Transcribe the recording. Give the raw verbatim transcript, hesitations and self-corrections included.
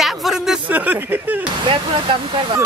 Camphor in this. मैं पूरा कम कर।